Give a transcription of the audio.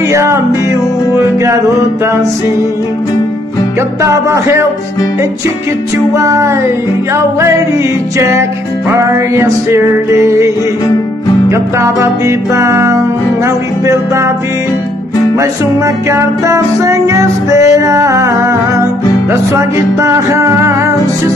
Mil garota assim. Cantava Help and Ticket to I, a Lady Jack for Yesterday. Cantava Viva a Liberdade, mais uma carta sem esperar. Da sua guitarra se.